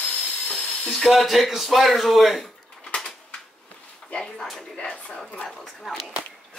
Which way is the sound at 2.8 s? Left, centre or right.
Centre.